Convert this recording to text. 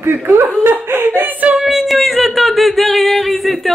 Coucou. Ils sont mignons, ils attendaient derrière, ils étaient